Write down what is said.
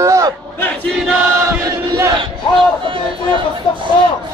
بعتينا غير باللعب. شحال خديتي في الصفقة؟